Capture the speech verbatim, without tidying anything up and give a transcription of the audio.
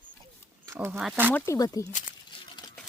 ઓહો, આ તો મોટી બધી છે.